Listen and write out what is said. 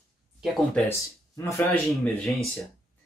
O que acontece? Numa frenagem de emergência,